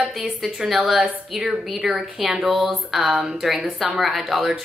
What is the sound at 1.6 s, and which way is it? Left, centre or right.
Speech, centre.